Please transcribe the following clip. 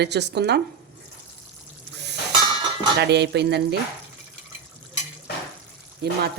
చూసుకుందాం. రెడీ అయిపోయిందండి. ఈ మాత్రం.